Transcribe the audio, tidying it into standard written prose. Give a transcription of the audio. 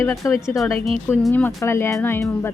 ഒക്കെ വെച്ച് തുടങ്ങി. കുഞ്ഞു മക്കളല്ലായിരുന്നു അതിന് മുമ്പ്.